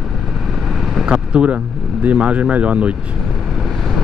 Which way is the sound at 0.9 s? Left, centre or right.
Centre.